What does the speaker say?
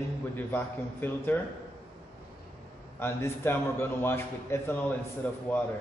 With the vacuum filter, and this time we're going to wash with ethanol instead of water.